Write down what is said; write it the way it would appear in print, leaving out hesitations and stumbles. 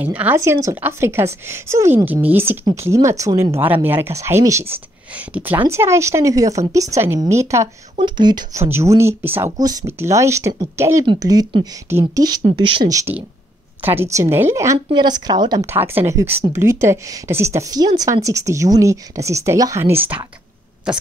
Asiens und Afrikas sowie in gemäßigten Klimazonen Nordamerikas heimisch ist. Die Pflanze erreicht eine Höhe von bis zu einem Meter und blüht von Juni bis August mit leuchtenden gelben Blüten, die in dichten Büscheln stehen. Traditionell ernten wir das Kraut am Tag seiner höchsten Blüte, das ist der 24. Juni, das ist der Johannistag. Das